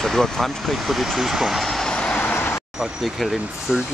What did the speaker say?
Så det var et fremskridt på det tidspunkt. Og det kan den følge.